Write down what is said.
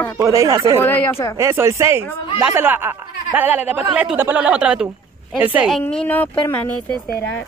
Podéis hacer. Podéis hacer. Eso, el 6. Dáselo dale, dale, después lees tú, después lo lees otra vez tú. El 6. En mí no permanece será.